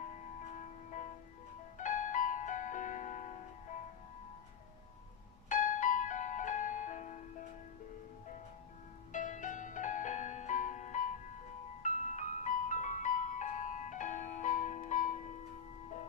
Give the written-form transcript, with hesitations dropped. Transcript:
(no speech)